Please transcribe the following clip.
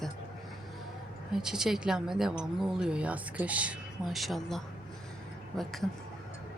Çiçeklenme devamlı oluyor yaz kış. Maşallah. Bakın.